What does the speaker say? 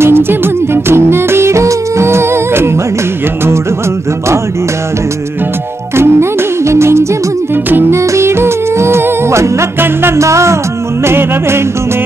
நெஞ்சு முந்தன் சின்ன வீடு. கண்மணி என்னோடு வந்து பாடியாடு. கண்ணனே என் நெஞ்சு முந்தன் சின்ன வீடு. வண்ண கண்ணன் நான் முன்னேற வேண்டுமே.